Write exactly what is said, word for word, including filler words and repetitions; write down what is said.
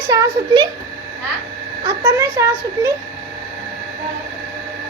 शाळा सुटली? आता नाही शाळा सुटली.